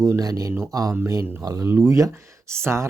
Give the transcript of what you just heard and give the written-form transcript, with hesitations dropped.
నేను. ఆమేన్. హల్లెలూయా.